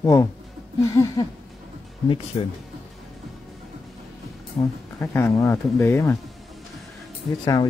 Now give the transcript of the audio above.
Wow. Nixon. Khách hàng nó là thượng đế mà. Biết sao.